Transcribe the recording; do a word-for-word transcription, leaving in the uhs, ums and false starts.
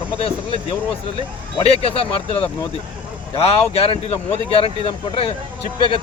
ಧರ್ಮದ ಹೆಸರಲ್ಲಿ, ದೇವ್ರ ಹೆಸರಲ್ಲಿ ಒಡೆಯ ಕೆಲಸ ಮಾಡ್ತಿರೋದು ಮೋದಿ. ಯಾವ ಗ್ಯಾರಂಟಿ? ನಮ್ಮ ಮೋದಿ ಗ್ಯಾರಂಟಿ ನಂಬ್ಕೊಂಡ್ರೆ ಚಿಪ್ಪೆಗೆ.